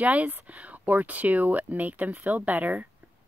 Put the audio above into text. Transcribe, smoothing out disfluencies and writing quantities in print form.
Or to make them feel better.